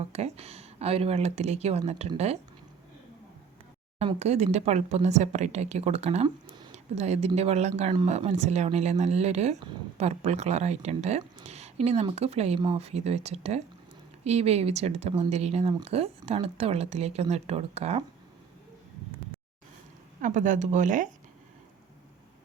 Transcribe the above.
ഒക്കെ ആ ഒരു വെള്ളത്തിലേക്ക് വന്നിട്ടുണ്ട്. നമുക്ക് ഇതിന്റെ പൾപ്പൊന്ന് സെപ്പറേറ്റ് ആക്കി കൊടുക്കണം. ഇതിന്റെ വെള്ളം കാണുമ്പോൾ മനസ്സിലാവണില്ലേ, നല്ലൊരു പർപ്പിൾ കളറായിട്ടുണ്ട്. ഇനി നമുക്ക് ഫ്ലെയിം ഓഫ് ചെയ്ത് വെച്ചിട്ട് ഈ വേവിച്ചെടുത്ത മുന്തിരീനെ നമുക്ക് തണുത്ത വെള്ളത്തിലേക്കൊന്ന് ഇട്ട് കൊടുക്കാം. അപ്പോൾ അതുപോലെ.